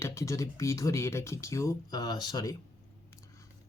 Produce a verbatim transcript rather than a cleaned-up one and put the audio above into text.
এটাকে যদি পি ধরি, এটা কি কিউ, সরি।